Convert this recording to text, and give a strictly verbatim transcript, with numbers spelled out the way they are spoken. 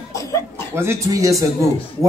Was it two years ago?